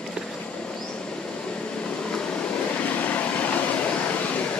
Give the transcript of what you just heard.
(no speech)